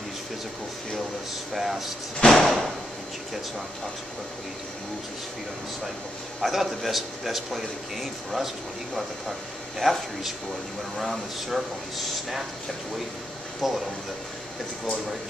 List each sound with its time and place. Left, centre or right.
1.5 s speech: centre
2.1 s slam: centre
2.4 s a man's voice: centre
6.4 s a man's voice: centre
9.8 s a man's voice: centre
13.6 s a man's voice: centre